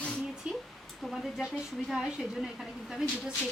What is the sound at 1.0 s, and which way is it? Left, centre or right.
A woman's voice, centre.